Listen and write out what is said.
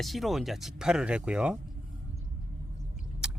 씨로 이제 직파를 했고요.